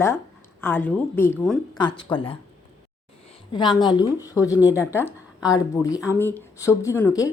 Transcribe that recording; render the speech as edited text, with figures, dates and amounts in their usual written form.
আলু, বেগুন, কাঁচকলা, রাঙালু, সজনে ডাঁটা আর বড়ি। আমি সবজিগুলোকে